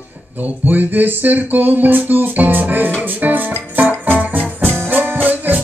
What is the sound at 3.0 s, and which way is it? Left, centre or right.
Music, right.